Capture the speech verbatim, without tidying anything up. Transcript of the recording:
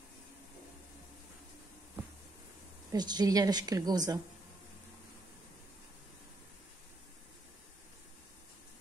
باش تجي ليا على شكل كوزة.